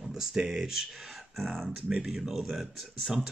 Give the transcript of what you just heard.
On the stage, and maybe you know that sometimes.